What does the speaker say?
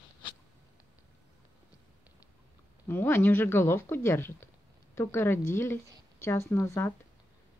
О, они уже головку держат. Только родились час назад.